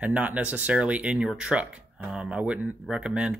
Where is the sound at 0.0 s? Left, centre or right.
Centre.